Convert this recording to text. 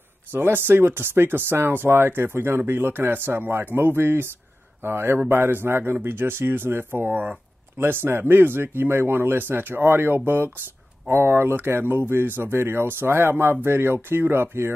So let's see what the speaker sounds like if we're going to be looking at something like movies. Everybody's not going to be just using it for listening at music. You may want to listen at your audio books or look at movies or videos. So I have my video queued up here.